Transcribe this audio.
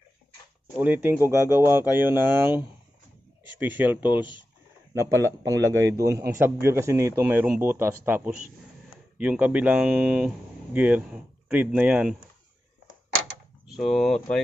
Ulitin ko, gagawa kayo ng special tools na panglagay doon. Ang subgear kasi nito mayroong butas, tapos yung kabilang gear thread na yan. So try.